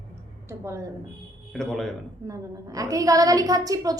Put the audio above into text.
এটা বলা যাবে না। এটা বলা যাবে না। না না না না। একেই গালাগালি খাচ্ছি।